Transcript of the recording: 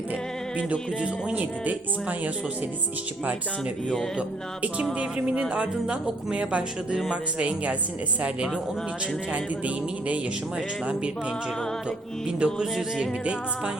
1917'de İspanya Sosyalist İşçi Partisi'ne üye oldu. Ekim Devrimi'nin ardından okumaya başladığı Marx ve Engels'in eserleri onun için kendi deyimiyle yaşama açılan bir pencere oldu. 1920'de İspanya